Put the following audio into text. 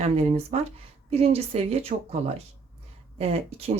Var. Birinci seviye çok kolay. İkinci